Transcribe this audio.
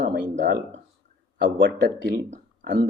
அமைந்தால் அவ்வட்டத்தில் அந்த.